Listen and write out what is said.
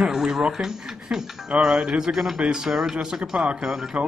Are we rocking? All right, who's it going to be? Sarah Jessica Parker, Nicole.